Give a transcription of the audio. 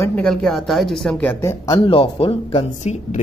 निकल के आता है जिसे हम कहते हैं अनलॉफुल कंसीडरेशन।